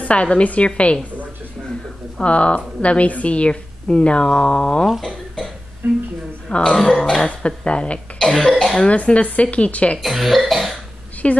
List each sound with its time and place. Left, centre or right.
0.0 s a woman's voice: left
2.1 s a woman's voice: left
5.8 s a woman's voice: right
6.5 s a woman's voice: left
6.8 s throat clearing: centre
7.2 s a woman's voice: left
8.3 s throat clearing: centre
8.7 s speech: left
10.0 s speech: centre
11.2 s a woman's voice: left